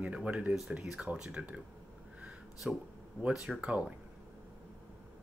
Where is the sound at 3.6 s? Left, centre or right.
Centre.